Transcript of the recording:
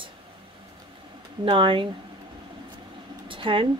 9, 10.